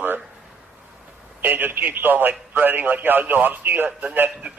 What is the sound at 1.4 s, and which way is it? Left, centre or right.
A man's voice, right.